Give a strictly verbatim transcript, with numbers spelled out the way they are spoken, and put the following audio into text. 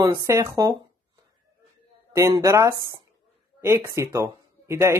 Consejo tendrás éxito. إذا.